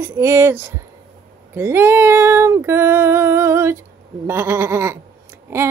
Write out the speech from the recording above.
It's Glam Goat.